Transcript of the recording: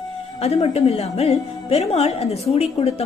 அது மட்டும் இல்லாமல் பெருமாள் அந்த சூடி கொடுத்த